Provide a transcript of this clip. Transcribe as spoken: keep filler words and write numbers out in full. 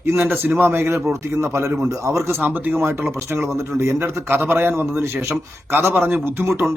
ഇന്ന് എന്റെ സിനിമാ മേഖലയിൽ പ്രവർത്തിക്കുന്ന പലരുമുണ്ട്. അവർക്ക് സാമ്പത്തികമായിട്ടുള്ള പ്രശ്നങ്ങൾ വന്നിട്ടുണ്ട്. എന്റെ അടുത്ത് കഥ പറയാൻ വന്നതിന് ശേഷം കഥ പറഞ്ഞ് ബുദ്ധിമുട്ടുണ്ട്.